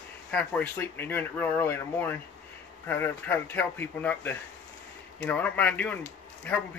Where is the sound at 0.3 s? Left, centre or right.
Centre.